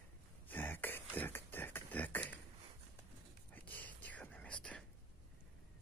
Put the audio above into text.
Так, так, так, так. Тихо на место.